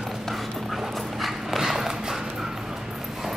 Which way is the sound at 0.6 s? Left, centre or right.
Centre.